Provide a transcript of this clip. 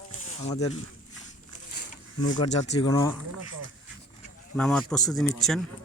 আমাদের নৌকার যাত্রীগণ নামার প্রস্তুতি নিচ্ছেন।